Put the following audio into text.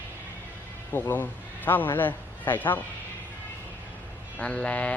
ผูกลงช่องนั้นเลย ใส่ช่อง นั่นแหละ